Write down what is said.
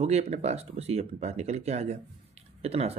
हो गई अपने पास, तो बस ये अपने पास निकल के आ गया, इतना सा।